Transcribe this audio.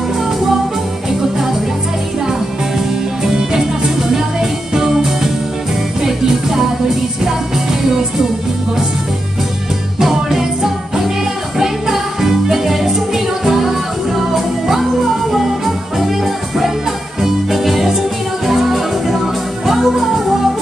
He encontrado la salida de este absurdo laberinto. Me he quitado el disfraz de los domingos. Por eso hoy me he dado cuenta de que eres un minotauro. Hoy me he dado cuenta de que eres un minotauro.